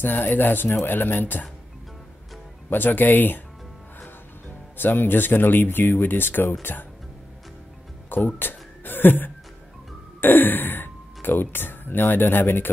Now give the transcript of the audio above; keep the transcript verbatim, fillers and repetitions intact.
It has no element, but it's okay. So I'm just gonna leave you with this coat. Coat? Coat. No, I don't have any coat.